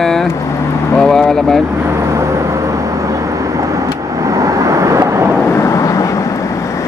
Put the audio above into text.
Kawawa ka naman.